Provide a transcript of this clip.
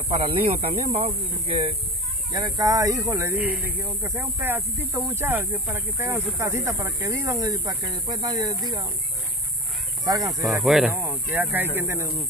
Para el niño también, vamos, porque ya de cada hijo le dije, aunque sea un pedacito, muchachos, para que tengan su casita, para que vivan y para que después nadie les diga, sálganse de aquí, afuera. No, que ya cada quien tiene su